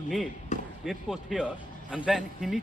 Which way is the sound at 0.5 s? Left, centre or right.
Left.